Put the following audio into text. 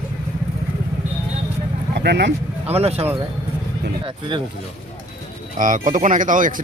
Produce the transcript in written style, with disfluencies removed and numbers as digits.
আপনার নাম? আমার নাম শ্যামল রায়। অ্যাক্সিডেন্ট হয়েছিল। কতক্ষণ আগে তাও?